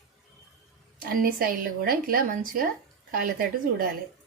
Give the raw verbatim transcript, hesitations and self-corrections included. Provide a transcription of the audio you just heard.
అన్ని సైడ్లు కూడా ఇట్లా మంచిగా కాలేటట్టు చూడాలి.